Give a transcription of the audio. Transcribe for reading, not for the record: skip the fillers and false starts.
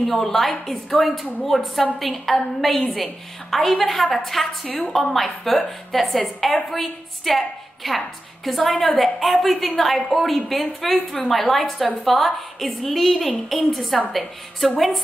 In your life is going towards something amazing. I even have a tattoo on my foot that says every step counts, because I know that everything that I've already been through my life so far is leading into something. So when